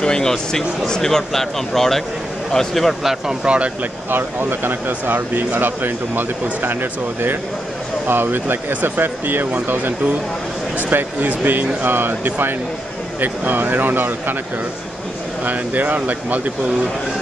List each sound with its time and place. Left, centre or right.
0.0 s speech: centre
3.4 s speech: right
4.1 s speech: right
15.4 s speech: right